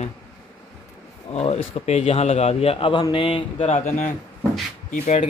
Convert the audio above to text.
और इसको पेज यहाँ लगा दिया। अब हमने इधर आ जाना है कीपैड।